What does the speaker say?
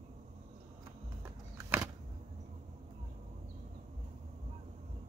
(no speech)